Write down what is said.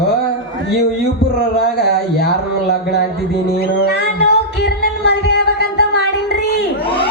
ಇವ್ ಇಬ್ಬರಾಗ ಯಾರನ್ನ ಲಗ್ನ ಅಂತಿದ್ದಿ ನೀನು? ನಾನು ಕಿರಣನ್ ಮದ್ವೆ ಆಗ್ಬೇಕಂತ ಮಾಡೀನ್ರಿ.